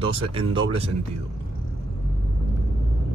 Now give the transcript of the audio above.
En doble sentido.